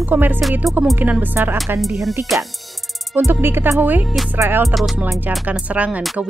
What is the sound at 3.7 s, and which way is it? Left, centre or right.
Speech, right.